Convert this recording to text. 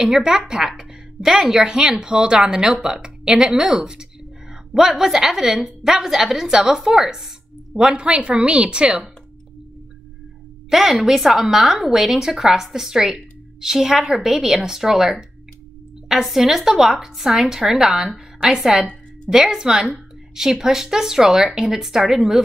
In your backpack. Then your hand pulled on the notebook and it moved. What was evidence? That was evidence of a force. 1 point for me, too. Then we saw a mom waiting to cross the street. She had her baby in a stroller. As soon as the walk sign turned on, I said, "There's one." She pushed the stroller and it started moving.